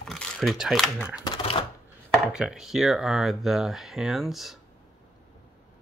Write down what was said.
Pretty tight in there. Okay, here are the hands.